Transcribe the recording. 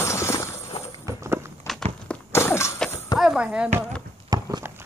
I have my hand on it.